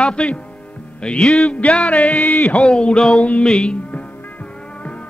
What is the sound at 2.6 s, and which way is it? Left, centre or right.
Speech, centre.